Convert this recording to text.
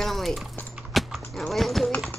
Gonna wait. Gonna wait until we.